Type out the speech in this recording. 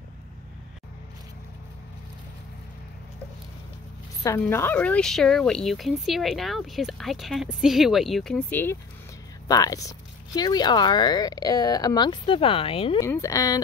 So I'm not really sure what you can see right now because I can't see what you can see, but here we are amongst the vines, and